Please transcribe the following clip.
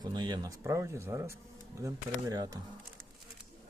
Воно є насправді, зараз будемо перевіряти.